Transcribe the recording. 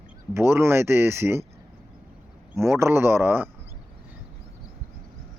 బోర్లను అయితే వేసి మోటార్ల ద్వారా.